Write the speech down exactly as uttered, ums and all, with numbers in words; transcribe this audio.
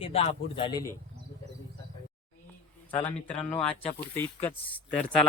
ते दहा फूट झालेले. चला मित्रांनो, आजच्या पुरतं इतकंच. तर चला.